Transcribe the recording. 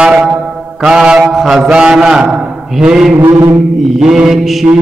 का खजाना। हे मीम ये।